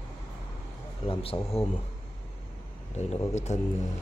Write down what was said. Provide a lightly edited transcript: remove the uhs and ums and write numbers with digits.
5-6 hôm rồi. Đây nó có cái thân.